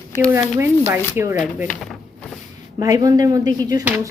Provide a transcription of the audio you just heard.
কেউ রাখবেন, বাড়িকেও রাখবেন। ভাই বোনদের মধ্যে কিছু সমস্যা।